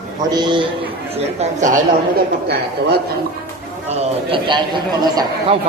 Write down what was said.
พอดีเสียงตามสายเราไม่ได้ประกาศแต่ว่าทาง จัดการทางโทรศัพท์ เข้า